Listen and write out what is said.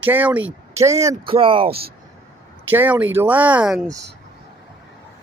County can cross county lines.